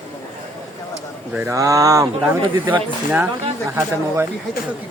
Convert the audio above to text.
জয় রাম। আমি তো দিতে পারতেছি না, হাতে মোবাইল।